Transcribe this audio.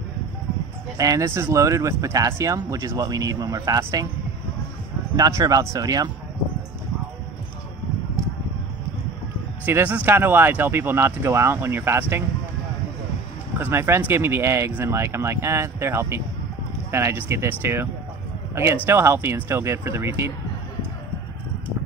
And this is loaded with potassium, which is what we need when we're fasting. Not sure about sodium. See, this is kind of why I tell people not to go out when you're fasting. Because my friends gave me the eggs and I'm like, eh, they're healthy. Then I just get this too. Again, still healthy and still good for the refeed.